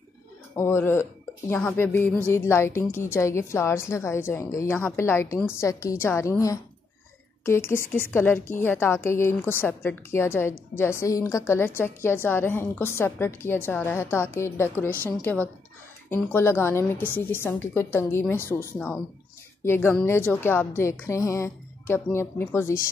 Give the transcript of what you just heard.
और यहाँ पे अभी मज़ीद लाइटिंग की जाएगी, फ्लावर्स लगाए जाएंगे। यहाँ पे लाइटिंग्स चेक की जा रही हैं कि किस किस कलर की है, ताकि ये इनको सेपरेट किया जाए। जैसे ही इनका कलर चेक किया जा रहा है, इनको सेपरेट किया जा रहा है, ताकि डेकोरेशन के वक्त इनको लगाने में किसी किस्म की कोई तंगी महसूस ना हो। ये गमले जो कि आप देख रहे हैं कि अपनी अपनी पोजीशन।